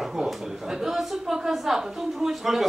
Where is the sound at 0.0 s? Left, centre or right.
Centre.